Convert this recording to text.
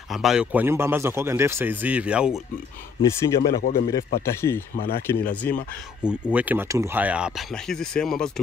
Ambayo kwa nyumba ambazo zinakuwaga ndefu saizi hivi au misingi ambayo inakuwaga mirefu pata hii, maana yake ni lazima uweke matundu haya hapa. Na hizi sehemu ambazo.